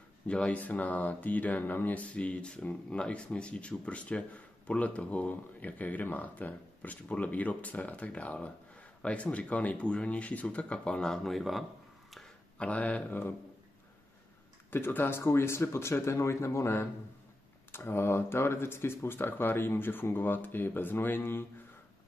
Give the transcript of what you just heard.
Dělají se na týden, na měsíc, na x měsíců, prostě podle toho, jaké kde máte, prostě podle výrobce a tak dále. Ale jak jsem říkal, nejpoužívanější jsou ta kapalná hnojiva, ale teď otázkou, jestli potřebujete hnojit nebo ne. Teoreticky spousta akvárií může fungovat i bez hnojení.